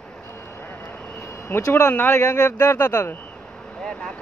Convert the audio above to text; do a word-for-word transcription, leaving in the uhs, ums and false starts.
ಮುಚ್ಚಿಬಿಡ, ನಾಳೆಗೆ ಹೆಂಗೆ ಇರ್ದೇ ಇರ್ತೈತೆ ಅದು.